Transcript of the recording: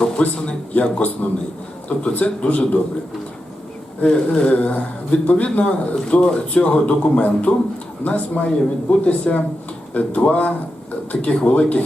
Прописаний як основний. Тобто це дуже добре. Відповідно до цього документу, у нас має відбутися два таких великих.